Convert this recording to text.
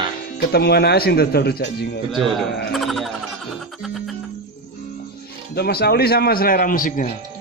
Ketemu anaknya sing dodol rujak cingur. Betul. Iya. Untuk Mas Auli sama selera musiknya.